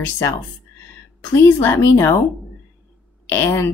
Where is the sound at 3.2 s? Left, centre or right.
Left.